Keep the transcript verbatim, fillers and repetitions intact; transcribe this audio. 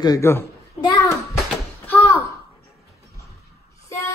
Okay, go. Down. Hall.